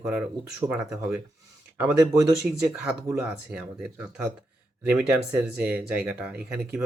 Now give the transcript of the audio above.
করার উৎস বাড়াতে হবে। আমাদের বৈদেশিক যে খাতগুলো আছে আমাদের, অর্থাৎ রেমিট্যান্সের যে জায়গাটা, এখানে কীভাবে